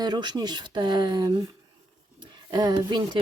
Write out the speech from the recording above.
Również w te vintage.